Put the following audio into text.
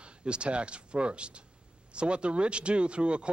is taxed first. So what the rich do through a